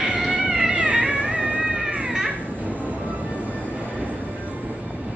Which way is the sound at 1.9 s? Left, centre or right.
Right.